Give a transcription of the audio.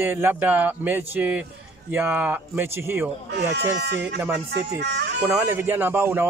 Labda mechi hiyo ya Chelsea na Man City, kuna wale vijana ambao una